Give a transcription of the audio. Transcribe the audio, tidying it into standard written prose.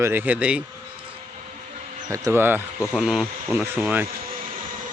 রেখে দেই, হয়তোবা কখনো কোনো সময়।